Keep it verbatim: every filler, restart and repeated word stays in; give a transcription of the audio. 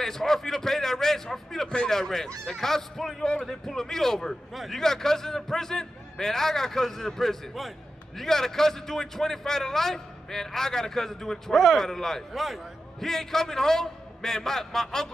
It's hard for you to pay that rent. It's hard for me to pay that rent. The cops pulling you over, they pulling me over. Right. You got cousins in prison? Man, I got cousins in prison. Right. You got a cousin doing twenty-five to life? Man, I got a cousin doing twenty-five to life. Right. He ain't coming home? Man, my, my uncle.